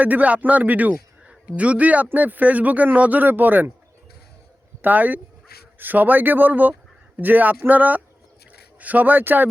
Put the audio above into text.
দিবে আপনার ভিডিও, যদি আপনি ফেসবুকের নজরে পড়েন। তাই সবাইকে বলবো যে আপনারা সবাই চাইবেন।